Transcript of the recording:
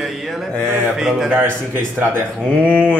Aí ela é perfeita, pra lugar assim que a estrada é ruim.